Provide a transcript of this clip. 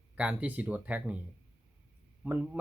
การที่สิโดดแท็กนี่ มัน